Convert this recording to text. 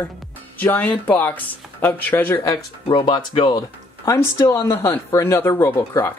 Giant box of Treasure X Robots Gold. I'm still on the hunt for another Robocroc.